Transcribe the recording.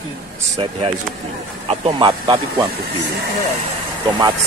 R$ 7 o quilo. A tomate tá de quanto o quilo? R$ 5. Tomate.